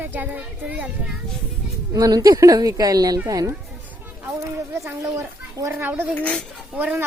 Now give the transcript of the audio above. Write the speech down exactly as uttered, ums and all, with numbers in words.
जादा तरी चालतं. म्हणून तिकडं विकायला नेलं काय ना? औरंगजेबला चांगलं वर वरण आवडत होतं, वरण.